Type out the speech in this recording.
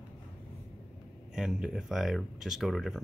And if I just go to a different